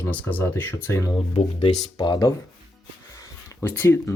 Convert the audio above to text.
Можна сказати, що цей ноутбук десь падав. Ось ці.